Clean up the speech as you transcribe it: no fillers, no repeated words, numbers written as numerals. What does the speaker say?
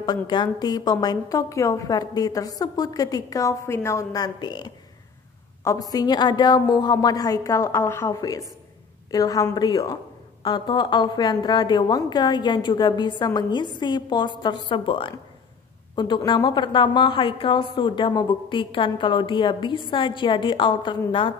Pengganti pemain Tokyo Verdy tersebut ketika final nanti. Opsinya ada Muhammad Haikal Al-Hafiz, Ilham Rio, atau Alfeandra Dewangga yang juga bisa mengisi pos tersebut. Untuk nama pertama, Haikal sudah membuktikan kalau dia bisa jadi alternatif.